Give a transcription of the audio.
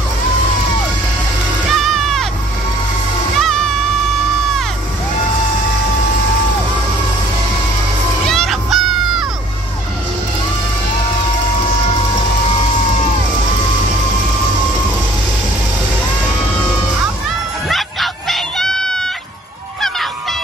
Yes! Yes! Beautiful! All right. Let's go, seniors! Come on, seniors!